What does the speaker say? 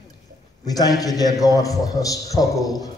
We thank you, dear God, for her struggle.